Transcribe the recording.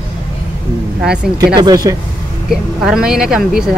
राय सिंह। कितने पैसे? हर महीने के हम 20,000।